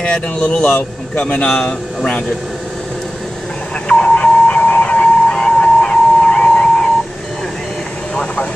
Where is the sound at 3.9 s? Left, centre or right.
Left.